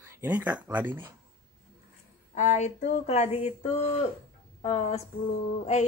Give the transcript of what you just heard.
Ini Kak, keladi nih. Itu keladi itu 10.